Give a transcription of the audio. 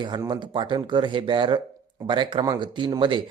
हनुमंत पाटणकर हे बॅरॅक क्रमांक 3मध्ये.